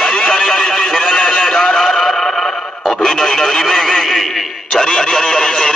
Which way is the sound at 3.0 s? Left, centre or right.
Centre.